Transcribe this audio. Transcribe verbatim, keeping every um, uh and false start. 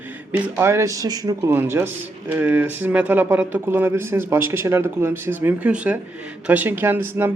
Biz ayraç için şunu kullanacağız. Ee, siz metal aparatta kullanabilirsiniz, başka şeylerde kullanabilirsiniz. Mümkünse taşın kendisinden.